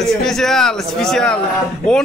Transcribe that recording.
Special special.